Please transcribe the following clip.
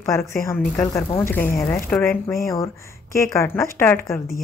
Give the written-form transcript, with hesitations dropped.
Park से हम निकल कर पहुंच गए हैं रेस्टोरेंट में और केक काटना स्टार्ट कर दिया।